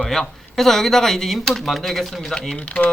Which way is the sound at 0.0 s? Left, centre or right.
Centre.